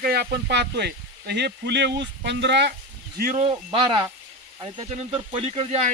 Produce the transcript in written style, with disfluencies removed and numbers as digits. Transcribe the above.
काही आपण पाहतोय तर हे फुले ऊस 15-0-12 आणि त्याच्यानंतर पलीकडे जे आहे.